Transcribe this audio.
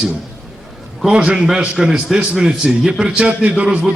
Кожен мешканець Тисмениці є причетний до розбудови.